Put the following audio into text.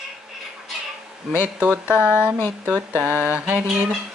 मैं तोता, मैं तोता हरे।